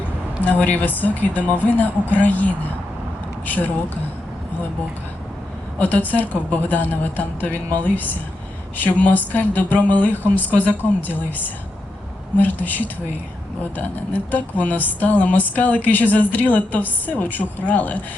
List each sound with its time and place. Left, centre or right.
0.4 s speech: left
5.8 s speech: left